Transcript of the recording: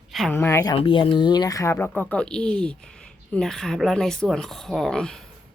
ถังไม้ถังเบียร์นี้นะครับ แล้วก็เก้าอี้ นะครับ แล้วในส่วนของ